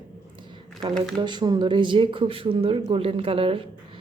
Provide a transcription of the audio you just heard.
কালারগুলো সুন্দর, এই যে খুব সুন্দর গোল্ডেন কালার।